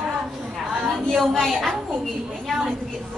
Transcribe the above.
Nhiều ngày ăn ngủ nghỉ với nhau để thực hiện.